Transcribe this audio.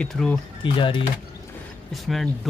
के थ्रू की जा रही है। इसमें।